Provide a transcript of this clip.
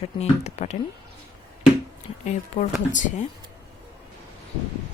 নিয়ে নিতে পারেন। এরপর হচ্ছে।